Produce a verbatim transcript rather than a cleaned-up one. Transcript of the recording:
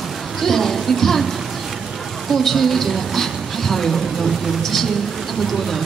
就是你看过去就觉得哎，还好有有有这些那么多的。